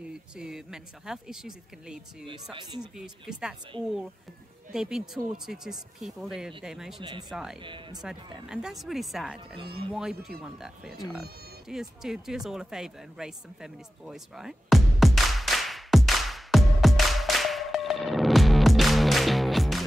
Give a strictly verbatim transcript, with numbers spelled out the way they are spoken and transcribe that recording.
To mental health issues, it can lead to substance abuse, because that's all they've been taught to just keep all their, their emotions inside, inside of them. And that's really sad. And why would you want that for your child? Mm. Do us, do, do us all a favour and raise some feminist boys, right?